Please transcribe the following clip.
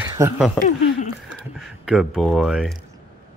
Good boy.